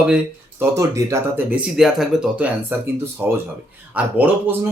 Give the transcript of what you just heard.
হবে, তত ডেটা তাতে বেশি দেয়া থাকবে, তত অ্যান্সার কিন্তু সহজ হবে। আর বড় প্রশ্ন।